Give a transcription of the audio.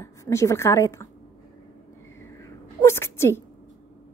ماشي في الخريطة. وسكتي.